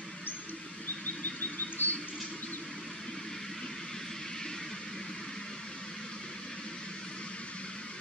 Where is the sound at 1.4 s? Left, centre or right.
Left.